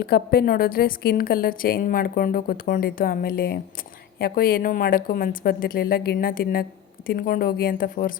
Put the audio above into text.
ಕಪ್ಪೆ ನೋಡಿದ್ರೆ skin colour change ಮಾಡಿಕೊಂಡು ಕುತ್ಕೊಂಡಿತ್ತು. ಆಮೇಲೆ ಯಾಕೋ ಏನೂ ಮಾಡೋಕ್ಕೂ ಮನ್ಸು ಬಂದಿರಲಿಲ್ಲ. ಗಿಣ್ಣ ತಿನ್ಕೊಂಡು ಹೋಗಿ ಅಂತ ಫೋರ್ಸ್.